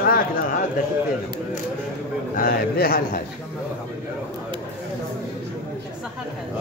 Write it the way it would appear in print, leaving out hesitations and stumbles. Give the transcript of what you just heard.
هكذا هكذا شوف فينا. هاي مليحة الحاج. صح.